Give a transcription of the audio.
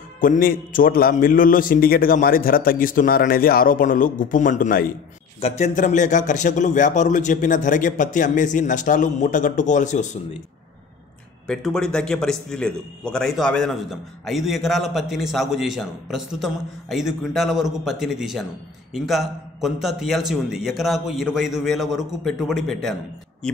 కొన్ని చోట్ల మిల్లుల్లో సిండికేట్గా మారి ధర తగ్గిస్తున్నారనేది ఆరోపణలు గుప్పుమంటున్నాయి. గత్యంతరం లేక కర్షకులు వ్యాపారులు చెప్పిన ధరకే పత్తి అమ్మేసి నష్టాలు మూటగట్టుకోవాల్సి వస్తుంది. పెట్టుబడి దక్కే పరిస్థితి లేదు. ఒక రైతు ఆవేదన చూద్దాం. 5 ఎకరాల పత్తిని సాగు చేశాను. ప్రస్తుతం 5 క్వింటాల వరకు పత్తిని తీశాను. ఇంకా కొంత తీయాల్సి ఉంది. ఎకరాకు 25,000 వరకు పెట్టుబడి పెట్టాను.